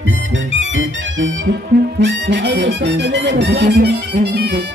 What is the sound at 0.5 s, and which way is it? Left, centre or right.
Music, right.